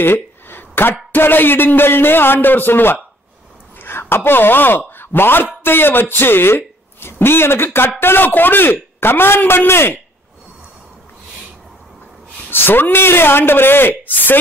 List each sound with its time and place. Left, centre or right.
0.0 s a man's voice: left
12.4 s a man's voice: left